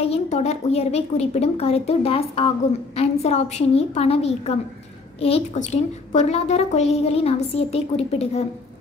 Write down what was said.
விலையின் தொடர் உயர்வை குறிப்பிடும் கருத்து டேஸ் ஆகும். Answer option A பணவீக்கம். எய்த் கொஸ்டின், பொருளாதார கொள்கைகளின் அவசியத்தை குறிப்பிடுக.